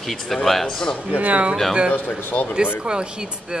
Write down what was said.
Heats the glass. No, No? Like a solvent wipe. this coil heats the